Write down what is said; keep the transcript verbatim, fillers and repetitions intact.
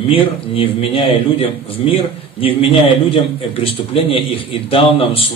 Мир, не вменяя людям в мир, не вменяя людям преступления их, и дал нам.